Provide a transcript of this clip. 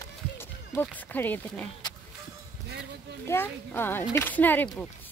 Books खरीदने। क्या? Dictionary books.